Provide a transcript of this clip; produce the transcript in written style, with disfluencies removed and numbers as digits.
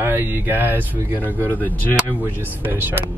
Alright, you guys, we're gonna go to the gym. We just finished our